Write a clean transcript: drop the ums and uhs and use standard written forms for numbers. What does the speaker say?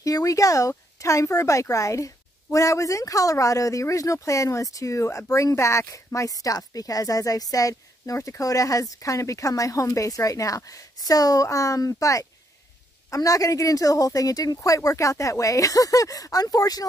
Here we go. Time for a bike ride. When I was in Colorado, the original plan was to bring back my stuff because, as I've said, North Dakota has kind of become my home base right now. So, but I'm not going to get into the whole thing. It didn't quite work out that way. Unfortunately.